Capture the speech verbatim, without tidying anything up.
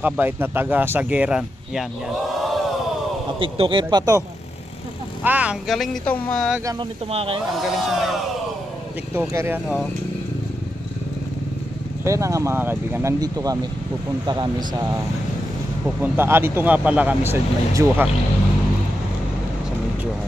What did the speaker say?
Kabait na taga Saguiaran. Yan, yan. Ah, TikToker pa to. Ah, ang galing nito mag ano nito mga kayo. Ang galing sumayaw. TikToker yan, oh. Kaya na nga mga kaibigan, nandito kami. Pupunta kami sa pupunta. Ah, dito nga pala kami sa may Juha. Sa may Juha.